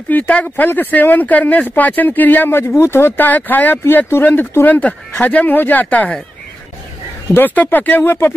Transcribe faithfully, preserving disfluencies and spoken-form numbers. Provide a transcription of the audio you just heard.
पपीता के फल के सेवन करने से पाचन क्रिया मजबूत होता है, खाया पिया तुरंत तुरंत हजम हो जाता है। दोस्तों पके हुए पपीता।